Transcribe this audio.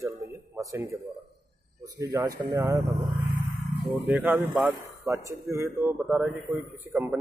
चल रही है मशीन के द्वारा, उसकी जांच करने आया था मैं। तो देखा अभी बातचीत भी हुई तो बता रहा है कि कोई किसी कंपनी।